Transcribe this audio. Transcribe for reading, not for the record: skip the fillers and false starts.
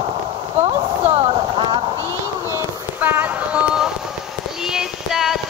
Pozor, aby nespadlo lietadlo.